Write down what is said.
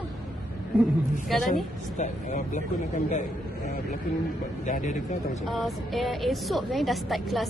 Sekarang ni Start berlakon akan back, berlakon dah ada dekat atau macam? Esok sebenarnya dah start kelas.